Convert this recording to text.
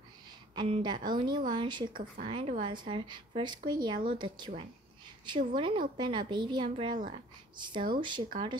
And the only one she could find was her first grade yellow ducky one. She wouldn't open a baby umbrella, so she got a